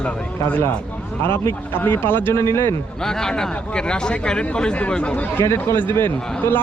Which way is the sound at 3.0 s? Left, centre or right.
Centre.